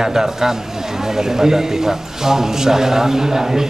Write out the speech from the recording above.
Menyadarkan intinya daripada pihak pengusaha.